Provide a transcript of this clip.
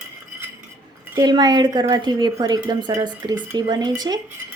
તેલમાં એડ કરવાથી વેફર એકદમ સરસ ક્રિસ્પી બને છે.